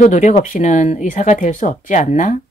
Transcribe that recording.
노력 없이는 의사가 될 수 없지 않나?